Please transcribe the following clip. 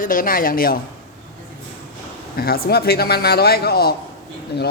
จะเดินหน้าอย่างเดียว นะครับสมมติว่าผลิตน้ำมันมา100ก็ออก100